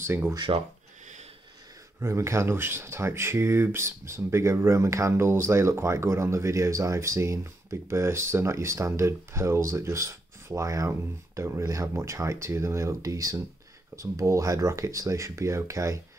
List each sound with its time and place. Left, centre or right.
0.0 s speech: right
0.5 s speech: right
2.0 s speech: right